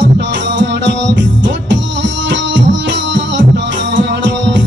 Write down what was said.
ଟଣଣ।